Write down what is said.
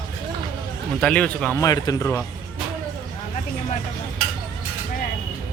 உன் தள்ளி வச்சுக்கோ, அம்மா எடுத்துட்டுருவா. நல்லா திங்க மாட்டேன்.